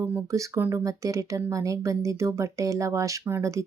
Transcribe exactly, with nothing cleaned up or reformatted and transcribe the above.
ಮುಗಿಸ್ಕೊಂಡು ಮತ್ತೆ ರಿಟರ್ನ್ ಮನೆಗೆ ಬಂದಿದ್ದು. ಬಟ್ಟೆ ಎಲ್ಲ ವಾಶ್ ಮಾಡೋದಿತ್ತು.